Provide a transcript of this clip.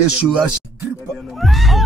Yeshua.